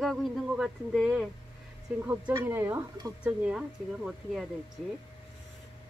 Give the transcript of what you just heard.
가고 있는 것 같은데 지금 걱정이네요. 걱정이야. 지금 어떻게 해야 될지.